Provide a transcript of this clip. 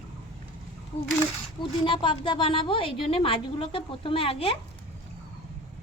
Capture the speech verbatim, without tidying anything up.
পুদিনা পাবদা বানাবো, এই জন্যে মাছগুলোকে প্রথমে আগে।